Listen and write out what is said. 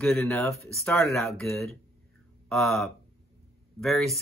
Good enough. It started out good. Very